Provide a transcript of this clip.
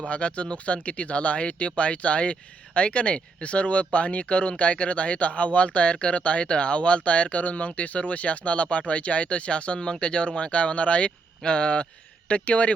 भागाचं नुकसान किती झालं आहे ते पाहायचं आहे, आहे का नाही? सर्व पाहणी करून काय करत आहेत, अहवाल तयार करत आहेत. अहवाल तयार करून मग ते सर्व शासनाला पाठवायचे आहे. तर शासन मग त्याच्यावर मग काय होणार आहे, टक्केवारी.